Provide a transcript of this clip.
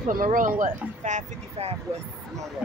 For Monroe and what? 555 West Monroe.